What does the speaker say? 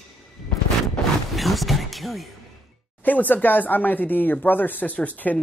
Who's gonna kill you? Hey, what's up, guys? I'm Anthony D, your brother, sister's kid.